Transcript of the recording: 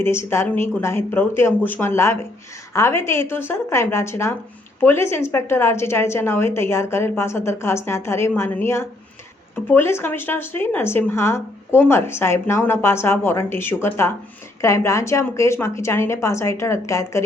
વિદેશી દારૂની ગુનાહિત પ્રવૃત્તિ અંકુશમાં આવે તે હેતુસર ક્રાઇમ બ્રાન્ચના police inspector R J જાડેજાનાઓએ તૈયાર કરેલ પાસા દરખાસ્તને આધારે માનનીય પોલીસ કમિશનર શ્રી નરસિમ્હા કોમર સાહેબનાઓના પાસા વોરંટ ઇસ્યુ કરતા ક્રાઇમ બ્રાન્ચે આ મુકેશ માખીજાણીને પાસા હેઠળ અટકાયત કરી.